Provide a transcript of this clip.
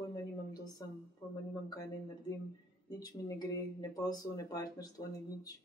Pojma nimam, kdo sem, pojma nimam, kaj naj naredim, nič mi ne gre, ne posel, ne partnerstvo, ne nič.